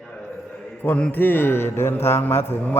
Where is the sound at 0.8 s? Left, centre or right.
Centre.